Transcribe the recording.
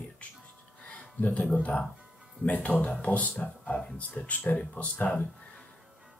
Wieczność. Dlatego ta metoda postaw, a więc te cztery postawy,